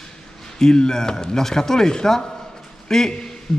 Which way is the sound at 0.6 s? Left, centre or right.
Centre.